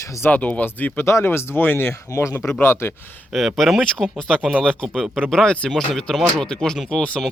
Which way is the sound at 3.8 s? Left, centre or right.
Centre.